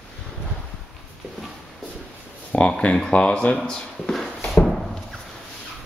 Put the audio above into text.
Walk-in closet.